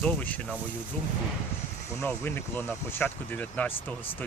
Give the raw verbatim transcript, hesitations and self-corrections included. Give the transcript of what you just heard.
Кладовище, на мою думку, воно виникло на початку дев'ятнадцятого століття.